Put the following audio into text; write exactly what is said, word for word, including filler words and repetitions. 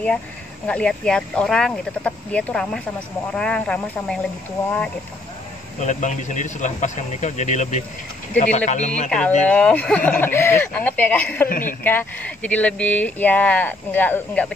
Dia nggak lihat-lihat orang gitu, tetap dia tuh ramah sama semua orang, ramah sama yang lebih tua gitu. Melihat Bang Bi sendiri setelah pasca menikah jadi lebih jadi apa, lebih kalem, kalem. Anget ya kan nikah, jadi lebih ya nggak nggak.